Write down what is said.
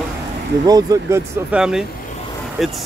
The roads look good, so family. It's